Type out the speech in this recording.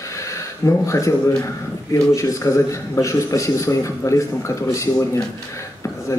Ну, хотел бы в первую очередь сказать большое спасибо своим футболистам, которые сегодня показали.